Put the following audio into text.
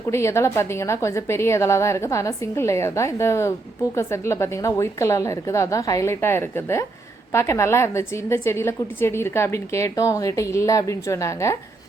கூடிய இதழை பார்த்தீங்கன்னா கொஞ்சம் பெரிய இதழாக தான் இருக்குது. ஆனால் சிங்கிள் லேயர் தான். இந்த பூக்கள் சென்டரில் பார்த்தீங்கன்னா ஒயிட் கலரில் இருக்குது. அதுதான் ஹைலைட்டாக இருக்குது. பார்க்க நல்லா இருந்துச்சு. இந்த செடியில் குட்டி செடி இருக்கா அப்படின்னு கேட்டோம். அவங்ககிட்ட இல்லை அப்படின்னு சொன்னாங்க.